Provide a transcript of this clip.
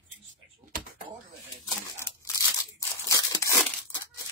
Special. Order ahead when you have.